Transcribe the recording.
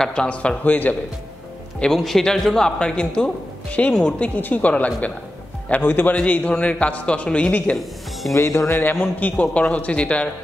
Transfer হয়ে যাবে এবং সেটার জন্য আপনার কিন্তু সেই মুহূর্তে কিছুই করা লাগবে না। এখন হইতে পারে যে এই ধরনের কাজ তো আসলে ইলিগ্যাল, কিংবা এই ধরনের এমন কি করা হচ্ছে যেটার